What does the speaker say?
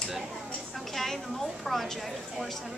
Okay, the Mole Project, of course,